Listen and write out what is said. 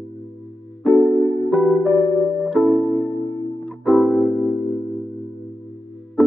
(no speech)